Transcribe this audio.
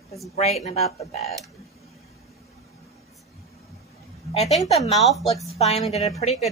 Just brighten it up a bit. I think the mouth looks fine. They did a pretty good